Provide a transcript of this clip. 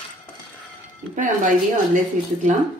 இப்போ நம்ம இதையும் அதில் சேர்த்துக்கலாம்.